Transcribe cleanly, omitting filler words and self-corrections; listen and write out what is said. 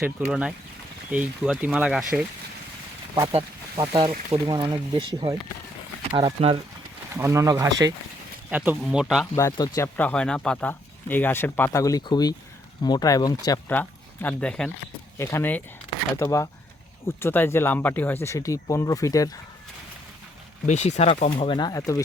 তুলনায় এই গুয়াতেমালা ঘাসে পাতার পরিমাণ অনেক বেশি হয়। আর আপনার অন্যান্য ঘাসে এত মোটা বা এত চ্যাপ্টা হয় না পাতা। এই ঘাসের পাতাগুলি খুবই মোটা এবং চ্যাপ্টা। আর দেখেন এখানে হয়তোবা উচ্চতায় যে লাম্বাটি হয়েছে সেটি 15 ফিটের বেশি ছাড়া কম হবে না, এত বেশি।